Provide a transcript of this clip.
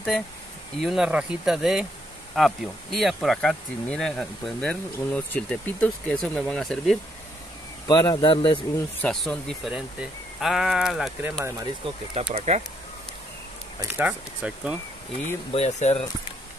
Y una rajita de apio. Y ya por acá, si miren, pueden ver unos chiltepitos que eso me van a servir para darles un sazón diferente a la crema de marisco que está por acá. Ahí está. Exacto. Y voy a hacer